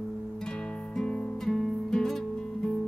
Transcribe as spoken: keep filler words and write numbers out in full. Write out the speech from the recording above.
(no speech)